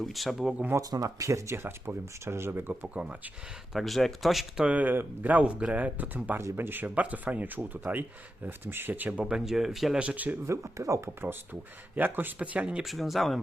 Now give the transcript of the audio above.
I trzeba było go mocno napierdzielać, powiem szczerze, żeby go pokonać. Także ktoś, kto grał w grę, to tym bardziej będzie się bardzo fajnie czuł tutaj w tym świecie, bo będzie wiele rzeczy wyłapywał po prostu. Jakoś specjalnie nie przywiązałem.